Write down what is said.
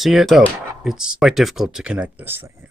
See it? So it's quite difficult to connect this thing.